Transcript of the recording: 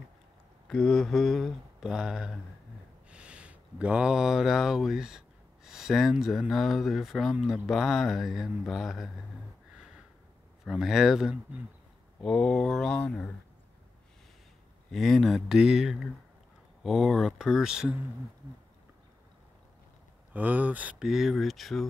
goodbye. God always sends another from the by and by, from heaven or on earth, in a deer or a person of spiritual.